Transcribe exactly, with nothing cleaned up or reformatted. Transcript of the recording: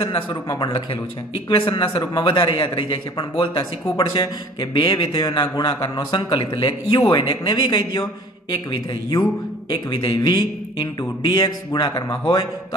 ઇક્વેશનના સ્વરૂપમાં પણ લખેલું છે. ઇક્વેશનના સ્વરૂપમાં વધારે યાદ રહી જાય છે, પણ બોલતા શીખવું પડશે કે બે વિધેયોના ગુણાકારનો સંકલિત એટલે એક યુ હોય ને એકને વી કહી દો. એક વિધેય યુ, એક વિધેય વી ઇન્ટુ ડીએક્સ ગુણાકારમાં હોય તો.